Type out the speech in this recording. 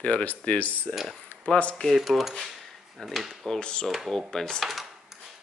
There is this plus cable, and it also opens.